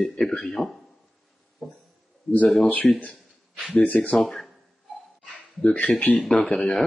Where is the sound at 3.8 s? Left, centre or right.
Left.